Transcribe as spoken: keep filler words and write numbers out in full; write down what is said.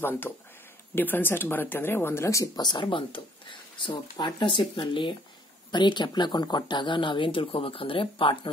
ಬಂತು. ಡಿಫ್ರೆನ್ಸ್ ಎಷ್ಟು ಬರುತ್ತೆ ಅಂದ್ರೆ ಒಂದು ಲಕ್ಷ ಇಪ್ಪತ್ತು ಸಾವಿರ ಬಂತು. ಸೊ ಪಾರ್ಟ್ನರ್ಶಿಪ್ ನಲ್ಲಿ ಬರೀ ಕ್ಯಾಪಿಟಲ್ ಅಕೌಂಟ್ ಕೊಟ್ಟಾಗ ನಾವೇನ್ ತಿಳ್ಕೊಬೇಕಂದ್ರೆ ಪಾರ್ಟ್ನರ್.